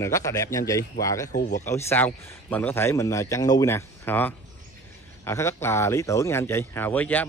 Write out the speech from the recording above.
Rất là đẹp nha anh chị. Và cái khu vực ở phía sau mình có thể mình chăn nuôi nè. Đó. Rất là lý tưởng nha anh chị. Với giá.